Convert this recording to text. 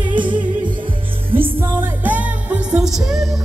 Vì sao lại đem vương sầu trên?